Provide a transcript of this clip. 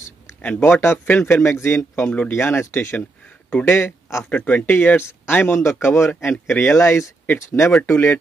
And bought a Filmfare magazine from Ludhiana station. Today, after 20 years, I'm on the cover and realize it's never too late.